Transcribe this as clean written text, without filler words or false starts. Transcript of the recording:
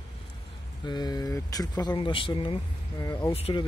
Türk vatandaşlarının Avusturya'da.